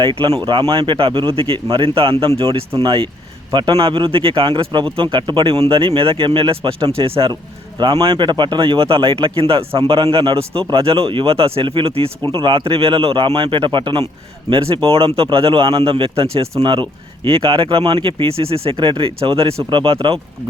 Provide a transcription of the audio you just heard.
లైట్లను రామాయంపేట అభివృద్ధికి మరింత అందం జోడిస్తున్నాయి. పట్టణ అభివృద్ధికి కాంగ్రెస్ ప్రభుత్వం కట్టుబడి ఉందని మెదక్ ఎమ్మెల్యే స్పష్టం చేశారు. రామాయంపేట పట్టణ యువత లైట్ల కింద సంబరంగా నడుస్తూ ప్రజలు, యువత సెల్ఫీలు తీసుకుంటూ రాత్రి వేళలో రామాయంపేట పట్టణం మెరిసిపోవడంతో ప్రజలు ఆనందం వ్యక్తం చేస్తున్నారు. ఈ కార్యక్రమానికి పిసిసి సెక్రటరీ చౌదరి సుప్రభాతరావు,